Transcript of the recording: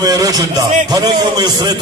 Je rođendan, pa neka mu je sretan.